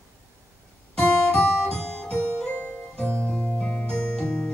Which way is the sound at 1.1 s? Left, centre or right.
Centre.